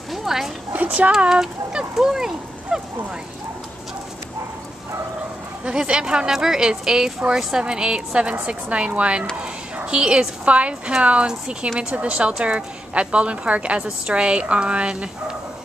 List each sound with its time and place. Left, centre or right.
0.1 s a sound: centre
1.3 s speech: centre
5.7 s a woman's voice: centre